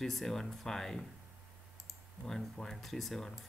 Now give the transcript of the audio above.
375, 1.375.